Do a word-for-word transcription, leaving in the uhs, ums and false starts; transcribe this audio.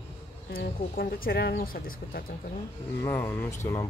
Cu conducerea nu s-a discutat încă, nu? Nu, nu știu, n-am.